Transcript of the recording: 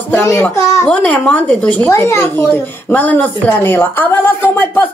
Odstranila. Von e mande dožni te priidun. Me len odstranila. Avela som aj.